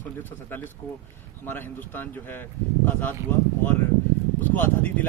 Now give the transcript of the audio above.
1947 को हमारा हिंदुस्तान जो है आज़ाद हुआ और उसको आज़ादी दिला।